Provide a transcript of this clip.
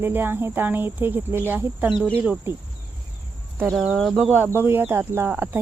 आहेत आणि इथे घेतलेले आहेत तंदुरी रोटी. तर बघूयात आता.